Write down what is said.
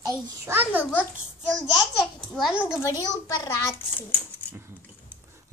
А еще на лодке сидел дядя, и он говорил по рации.